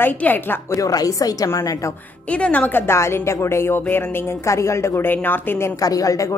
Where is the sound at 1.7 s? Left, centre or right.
Left.